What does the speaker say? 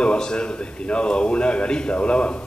Va a ser destinado a una garita, hablaban.